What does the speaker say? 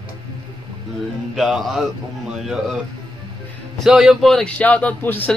So, yun po, nag-shoutout po siya sa